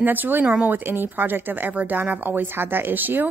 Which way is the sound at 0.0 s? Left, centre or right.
Right.